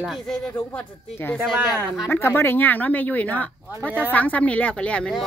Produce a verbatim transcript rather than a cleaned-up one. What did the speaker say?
ที่ใส่ในถุงพลาสติก จ้ะ แต่ว่า มันก็บ่ได้ยากเนาะแม่ยุ้ยเนาะเพราะจะฝังซ้ำนี่แล้วก็แล้วแม่นบ่